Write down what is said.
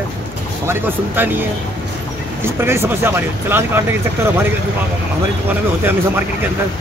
हमारी कोई सुनता नहीं है। इस प्रकार की समस्या हमारी, चालान काटने के चक्कर हमारी दुकानों में होते हैं हमेशा मार्केट के अंदर।